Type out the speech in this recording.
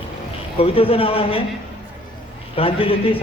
कवितेचं नाव आहे क्रांतीज्योती.